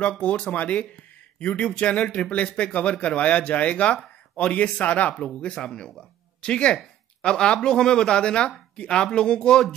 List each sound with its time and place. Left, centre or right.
0.2 s a man's voice: left
5.5 s speech: centre